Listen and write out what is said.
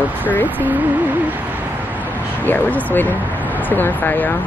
Pretty. Yeah, we're just waiting to go inside, y'all.